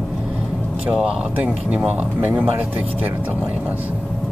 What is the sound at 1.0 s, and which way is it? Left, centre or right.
Speech, centre.